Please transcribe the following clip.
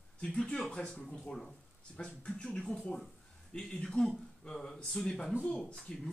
C'est une culture presque, le contrôle. Hein. C'est presque une culture du contrôle. Et du coup, ce n'est pas nouveau. Ce qui est nouveau,